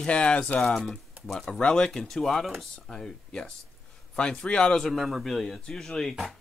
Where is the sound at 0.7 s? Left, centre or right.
Centre.